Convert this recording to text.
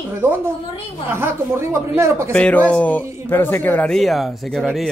Redondo. Como rigua. Ajá, como rigua primero, para que se cuece y Pero se quebraría, se quebraría.